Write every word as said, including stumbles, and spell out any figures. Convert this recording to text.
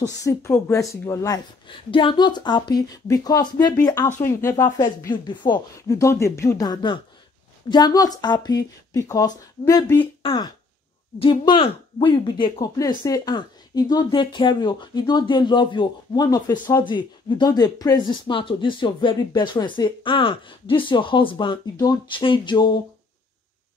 To see progress in your life. They are not happy because maybe house where you never first built before, you don't they build that now. They are not happy because maybe ah the man where you be they complain say ah he don't they carry you, he don't they love you. One of a sudden you don't they praise this man to this your very best friend, say ah this your husband, he don't change you.